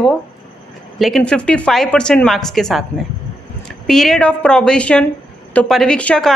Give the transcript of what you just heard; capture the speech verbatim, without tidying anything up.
हो, लेकिन पचपन परसेंट मार्क्स के साथ में। Period of probation, तो परिवीक्षा।